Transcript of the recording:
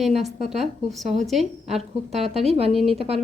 এই নাস্তাটা খুব সহজেই আর খুব তাড়াতাড়ি বানিয়ে নিতে পারবেন।